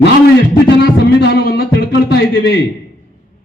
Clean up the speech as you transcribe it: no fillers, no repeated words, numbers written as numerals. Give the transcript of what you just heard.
ನಾವು ಎಷ್ಟು ಜನ ಸಂವಿಧಾನವನ್ನ ತಿಳ್ಕೊಳ್ತಾ ಇದ್ದೀವಿ?